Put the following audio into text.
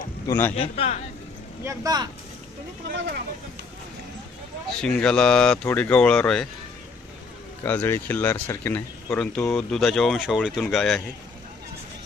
तून आहे. शिंगाला थोडी गवळार आहे, काजळी खिल्लारसारखी नाही, परंतु दुधाच्या वंशावळीतून गाय आहे.